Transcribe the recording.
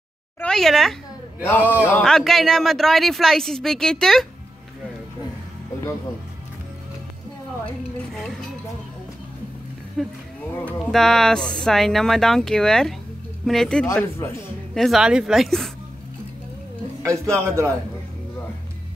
Braai julle? Ja. Okay, nou maar draai die vleisies bietjie toe. Ek kan gaan. Daar sy, nou maar dankie hoor. Moet net nie Al die vleis. Dis al die vleis. Hy is klaar gedraai.